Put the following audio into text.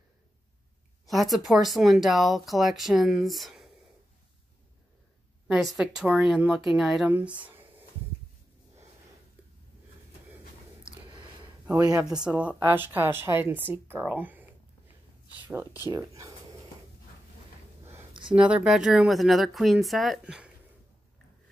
Lots of porcelain doll collections. Nice Victorian looking items. Oh, we have this little Oshkosh hide and seek girl. She's really cute. It's another bedroom with another queen set.